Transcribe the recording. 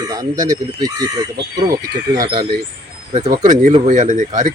అందరినీ పిలిపించి ప్రతి ఒక్కరూ ఒక చెట్టు నాటాలి, ప్రతి ఒక్కరూ నీళ్లు పోయాలనే కార్యక్రమం.